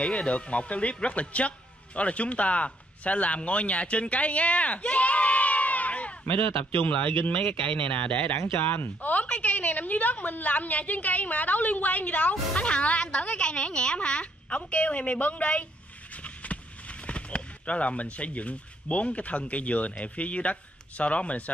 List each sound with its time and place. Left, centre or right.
0.0 s a woman's voice: left
6.6 s speech: left
6.9 s a woman's voice: left
8.5 s speech: left
9.1 s a woman's voice: left